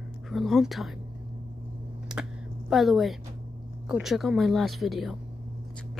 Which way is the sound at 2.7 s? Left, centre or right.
Centre.